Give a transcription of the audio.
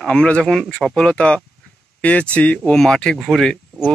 আমরা যখন সফলতা পেয়েছি ও মাঠে ঘুরে ও।